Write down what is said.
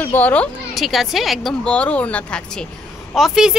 বড়, ঠিক আছে, একদম বড় ওড়না থাকছে। অফিসে।